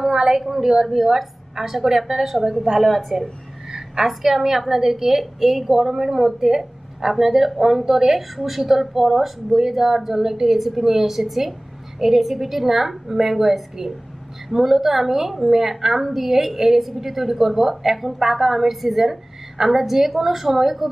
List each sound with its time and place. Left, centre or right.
0.4 s a woman's voice: centre
2.8 s speech: centre
3.7 s a sound: centre
4.1 s a woman's voice: centre